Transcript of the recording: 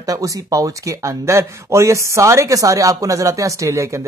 है उसी पाउच के अंदर, और ये सारे के सारे आपको नजर आते हैं ऑस्ट्रेलिया के अंदर।